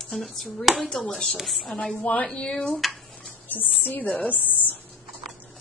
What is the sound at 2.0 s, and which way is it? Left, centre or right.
Speech, left.